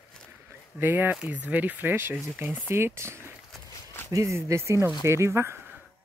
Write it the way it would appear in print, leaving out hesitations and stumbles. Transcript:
The air is very fresh, as you can see it. This is the scene of the river.